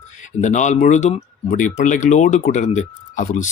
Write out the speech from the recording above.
இந்த நாள் முழுதும் உம்முடைய பிள்ளைகளோடு கூட இருந்து அவர்கள்.